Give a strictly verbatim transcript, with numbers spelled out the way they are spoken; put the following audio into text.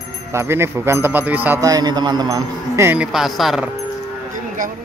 Tapi ini bukan tempat wisata ini, teman-teman. Ini pasar.